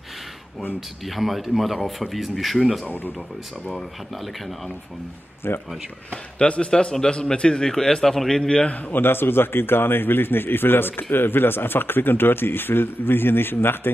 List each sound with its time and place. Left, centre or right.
0.7 s speech: centre
5.4 s speech: left
6.3 s a man's voice: left
6.7 s a man's voice: centre
8.9 s a man's voice: left